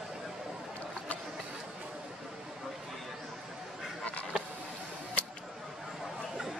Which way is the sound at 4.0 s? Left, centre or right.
Left.